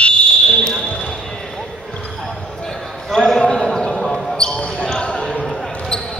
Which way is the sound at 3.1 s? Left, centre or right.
Centre.